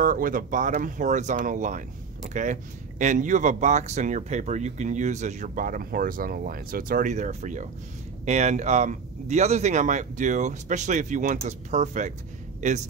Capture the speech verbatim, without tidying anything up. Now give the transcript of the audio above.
With a bottom horizontal line, okay? And you have a box on your paper you can use as your bottom horizontal line, so it's already there for you. And um, the other thing I might do, especially if you want this perfect, is